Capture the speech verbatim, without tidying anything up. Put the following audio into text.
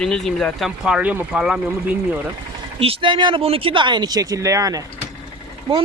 Gördüğünüz gibi zaten parlıyor mu parlamıyor mu bilmiyorum. İşlem yani bununki de aynı şekilde yani.